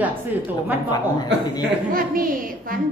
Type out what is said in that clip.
อกซื้อตัวมันบ่ออก ทีนี้ งวดนี้ฝัน